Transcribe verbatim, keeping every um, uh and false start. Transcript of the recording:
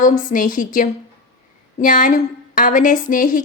സ്നേഹിക്കും. ഞാനും അവനെ സ്നേഹിക്കും.